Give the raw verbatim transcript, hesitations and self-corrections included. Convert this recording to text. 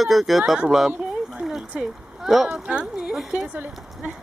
Ok, ok, pas de problème. Ok, c'est noté. Ja. Hein? Ok. Désolée.